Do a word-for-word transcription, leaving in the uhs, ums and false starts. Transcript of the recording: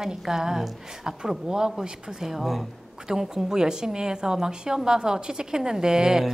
하니까 네. 앞으로 뭐 하고 싶으세요? 네. 그동안 공부 열심히 해서 막 시험 봐서 취직했는데. 네.